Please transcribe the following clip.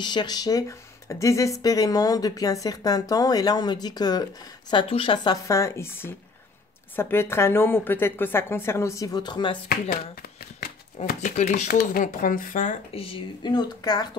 Cherchez désespérément depuis un certain temps. Et là, on me dit que ça touche à sa fin ici. Ça peut être un homme ou peut-être que ça concerne aussi votre masculin. On dit que les choses vont prendre fin. Et j'ai eu une autre carte.